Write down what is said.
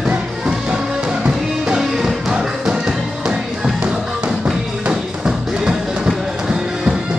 شغلتيني.